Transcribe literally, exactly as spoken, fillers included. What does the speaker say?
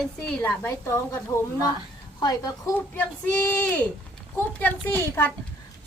จังซี่ล่ะใบตองกระถมเนาะข่อยก็คูบจังซี่ คูบจังซี่ผัด